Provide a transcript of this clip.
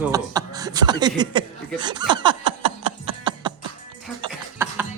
이렇게 탁.